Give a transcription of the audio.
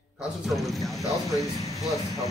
Concerts are worth 1,000 rings plus how